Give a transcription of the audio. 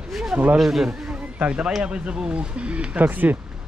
Ары. Так, давай я вызову такси.